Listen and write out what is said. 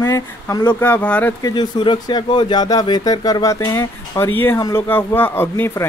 है हम लोग का भारत के जो सुरक्षा को ज़्यादा बेहतर करवाते हैं। और ये हम लोग का हुआ अग्नि प्राइम।